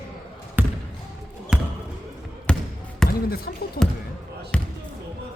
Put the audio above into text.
아니 근데 3쿼터인데.